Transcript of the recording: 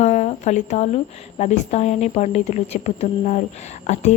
ఫలితాలు లభిస్తాయని పండితులు చెబుతున్నారు. అదే.